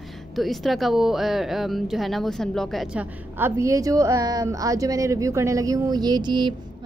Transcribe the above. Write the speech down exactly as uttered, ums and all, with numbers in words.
तो इस तरह का वो जो है ना वो सन ब्लॉक है। अच्छा, अब ये जो आज जो मैंने रिव्यू करने लगी हूँ ये जी।